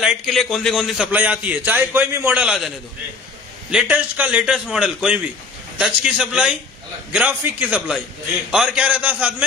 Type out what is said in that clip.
Light के लिए कौन सी कौन सी सप्लाई आती है, चाहे कोई भी मॉडल आ जाने दो, लेटेस्ट का लेटेस्ट मॉडल कोई भी, टच की सप्लाई, ग्राफिक की सप्लाई, और क्या रहता है साथ में?